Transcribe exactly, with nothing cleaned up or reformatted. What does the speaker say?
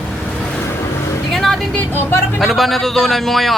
Tingnan natin dito. Oh, parang Ano ba natutunan mo ngayong